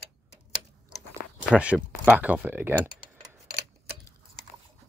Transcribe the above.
Pressure back off it again.